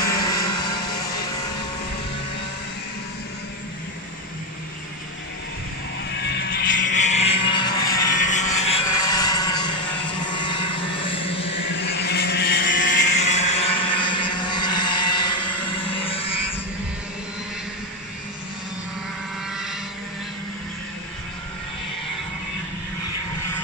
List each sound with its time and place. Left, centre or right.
6.1 s vehicle: left
11.7 s vehicle: left
13.3 s vehicle: centre